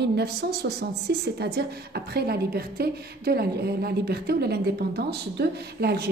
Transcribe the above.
1966, c'est-à-dire après la liberté ou l'indépendance de l'Algérie.